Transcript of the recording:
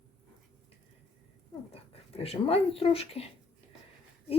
Отак, прижимаю трошки.